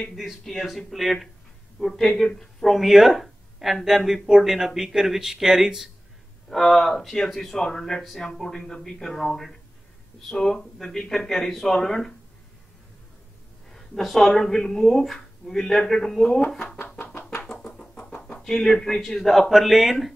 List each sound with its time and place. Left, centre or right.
0.1 s speech: centre
2.7 s speech: centre
6.5 s speech: centre
13.7 s speech: centre
17.5 s a sound: centre
18.4 s speech: centre